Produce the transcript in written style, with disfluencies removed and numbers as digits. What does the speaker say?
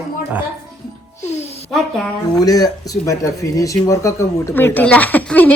നൂല് മറ്റേ ഫിനിഷിംഗ് വർക്കൊക്കെ വീട്ടിൽ. വീട്ടിലാ.